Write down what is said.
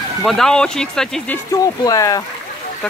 Вода очень, кстати, здесь теплая.